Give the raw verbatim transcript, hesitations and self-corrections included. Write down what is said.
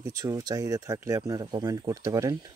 কিছু চাহিদা থাকলে আপনারা কমেন্ট করতে পারেন।